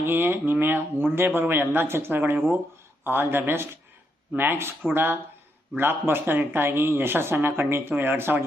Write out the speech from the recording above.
ಹಾಗೆಯೇ ನಿಮ್ಮ ಮುಂದೆ ಬರುವ ಎಲ್ಲ ಚಿತ್ರಗಳಿಗೂ all the best. Max ಕೂಡ ಬ್ಲಾಕ್ ಬಸ್ಟರ್ ಹಿಟ್ಟಾಗಿ ಯಶಸ್ಸನ್ನು ಕಂಡಿತ್ತು. 2000.